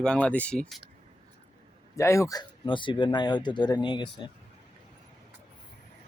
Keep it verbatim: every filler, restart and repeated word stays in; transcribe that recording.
বাংলাদেশি। যাই হোক, নসিবের নাই হয়তো ধরে নিয়ে গেছে।